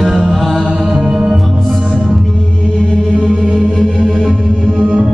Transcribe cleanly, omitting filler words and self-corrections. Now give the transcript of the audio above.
Ay.